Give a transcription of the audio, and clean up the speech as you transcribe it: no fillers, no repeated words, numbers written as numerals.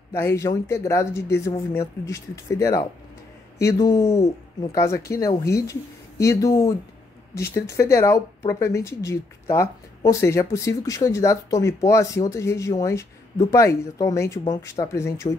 Da Região Integrada de Desenvolvimento do Distrito Federal. E do, no caso aqui, né, o RID, e do Distrito Federal propriamente dito, tá? Ou seja, é possível que os candidatos tomem posse em outras regiões do país. Atualmente, o banco está presente em